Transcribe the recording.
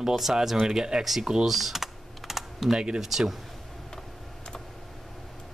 On both sides, and we're going to get x equals negative 2.